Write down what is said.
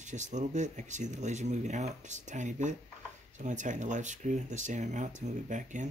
Just a little bit. I can see the laser moving out just a tiny bit. So I'm going to tighten the left screw the same amount to move it back in.